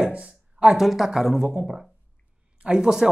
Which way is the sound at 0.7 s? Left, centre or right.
Centre.